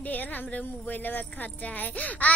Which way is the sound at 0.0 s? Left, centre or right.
Left.